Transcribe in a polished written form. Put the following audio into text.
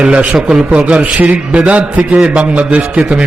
আল্লাহ, সকল প্রকার শিরিক বেদাত থেকে বাংলাদেশকে তুমি।